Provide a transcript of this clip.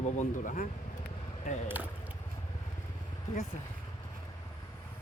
বন্ধুরা। হ্যাঁ, এই ঠিক আছে।